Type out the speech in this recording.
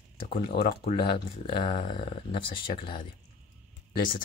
تكون الأوراق كلها مثل نفس الشكل هذه. ليست.